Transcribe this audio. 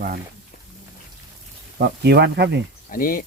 หว่าน กี่วันครับนี่ อันนี้